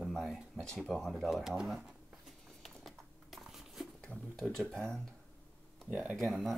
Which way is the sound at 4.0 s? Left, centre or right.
Centre.